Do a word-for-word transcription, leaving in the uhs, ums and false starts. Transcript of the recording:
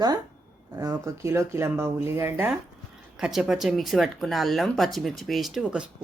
ఒక కిలో కిలంబ ఉల్లిగడ్డ, కచ్చపచ్చ మిక్సీ పట్టుకున్న అల్లం పచ్చిమిర్చి పేస్ట్ ఒక స్పూన్.